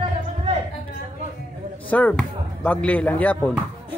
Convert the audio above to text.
Serve, Bagli lang gyapon.